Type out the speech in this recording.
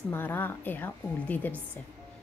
رائعة ولذيذه بزاف.